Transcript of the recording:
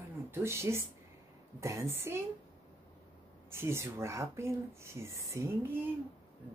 Dude, she's dancing, she's rapping, she's singing.